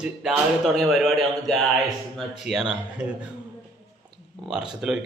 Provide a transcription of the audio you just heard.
രാവിലെ തുടങ്ങിയ പരിപാടിയാണ് ഗായ്സ്. എന്നാ ചെയ്യാനാ, വർഷത്തിലൊരിക്കൽ.